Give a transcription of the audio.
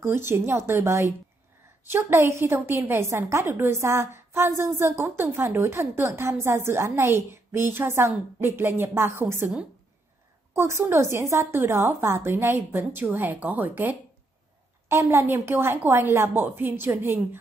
Cứ chiến nhau tơi bời. Trước đây khi thông tin về dàn cast được đưa ra, Phan Dương Dương cũng từng phản đối thần tượng tham gia dự án này vì cho rằng Địch Lệ Nhiệt Ba không xứng. Cuộc xung đột diễn ra từ đó và tới nay vẫn chưa hề có hồi kết. Em là niềm kiêu hãnh của anh là bộ phim truyền hình.